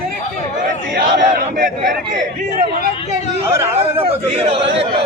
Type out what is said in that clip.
புரட்சியாளர் அம்பேத்கருக்கு வீர வணக்கம். வீர வணக்கம்.